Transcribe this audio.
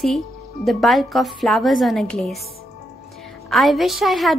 See the bulk of flowers on a glaze. I wish I had